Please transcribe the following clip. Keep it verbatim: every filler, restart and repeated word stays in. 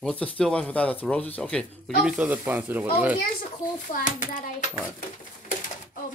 What's the still life of that? That's the roses? Okay, well, give me some other plants. Oh, here's a cool flag that I... All right. Oh,